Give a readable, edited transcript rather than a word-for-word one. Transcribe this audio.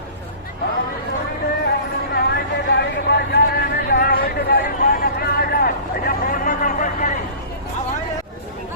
गाड़ी के पास जा रहे हैं, जहाँ वही तो गाड़ी के पास अपना आ जाओ, भैया फोन में संपर्क करें।